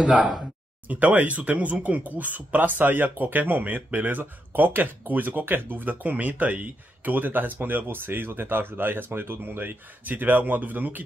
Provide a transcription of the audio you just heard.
Então é isso, temos um concurso pra sair a qualquer momento, beleza? Qualquer coisa, qualquer dúvida, comenta aí, que eu vou tentar responder a vocês, vou tentar ajudar e responder todo mundo aí. Se tiver alguma dúvida no que